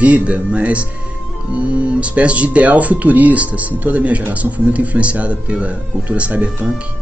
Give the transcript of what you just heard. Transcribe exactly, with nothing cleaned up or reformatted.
Vida, mas uma espécie de ideal futurista, assim. Toda a minha geração foi muito influenciada pela cultura cyberpunk.